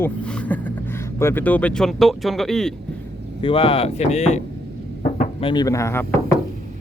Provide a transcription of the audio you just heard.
เปิดประตูไปชนโต๊ะชนเก้าอี้ ถือว่าแค่นี้ ไม่มีปัญหาครับ